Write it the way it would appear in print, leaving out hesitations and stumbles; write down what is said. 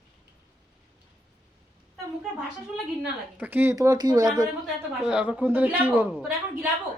তার মুখের ভাষা শুনলে ঘৃণা লাগে। তা কি তোমার কি জানোয়ারের মতো এত ভাষা। এতক্ষণ ধরে কি বলবো? তোর এখন গিলাবো।